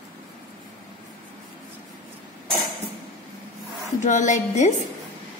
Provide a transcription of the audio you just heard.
Draw like this.